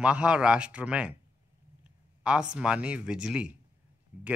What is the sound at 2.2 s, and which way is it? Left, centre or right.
Speech, centre.